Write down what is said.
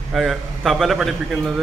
തബല പഠിപ്പിക്കുന്നത്.